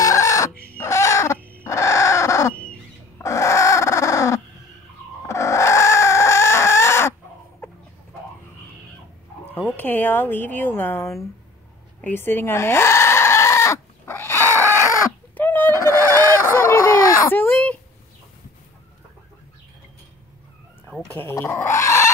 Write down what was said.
Okay, shh. Okay, I'll leave you alone. Are you sitting on eggs? There are not even any eggs under there, silly. Okay.